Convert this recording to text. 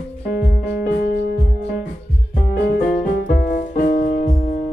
(no speech)